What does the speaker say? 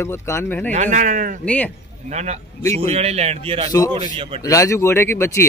बहुत कान में है ना? ना ना ना, नहीं है ना ना, बिल्कुल वाले लैंड दी है, राजू घोड़े दी है, राजू घोड़े की बच्ची।